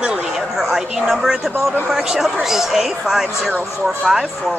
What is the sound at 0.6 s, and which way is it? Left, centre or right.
Speech, centre.